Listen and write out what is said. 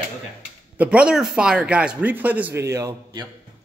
Okay. The Brotherhood Fire, guys, replay this video. Yep.